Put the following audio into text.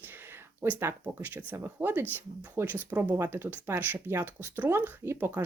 Ось так поки що це виходить. Хочу спробувати тут вперше п'ятку стронг і покажу.